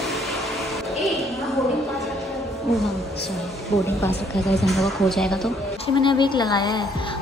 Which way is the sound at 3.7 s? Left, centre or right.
Centre.